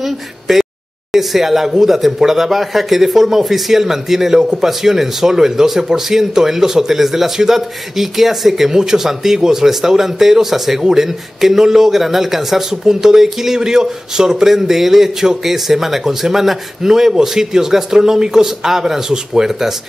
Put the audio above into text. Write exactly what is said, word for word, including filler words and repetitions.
Pese a la aguda temporada baja que de forma oficial mantiene la ocupación en solo el doce por ciento en los hoteles de la ciudad y que hace que muchos antiguos restauranteros aseguren que no logran alcanzar su punto de equilibrio, sorprende el hecho que semana con semana nuevos sitios gastronómicos abran sus puertas.